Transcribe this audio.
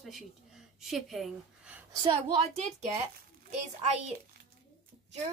Especially shipping. So what I did get is a